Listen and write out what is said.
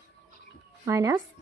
Minus.